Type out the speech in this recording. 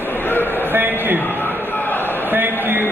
Thank you. Thank you.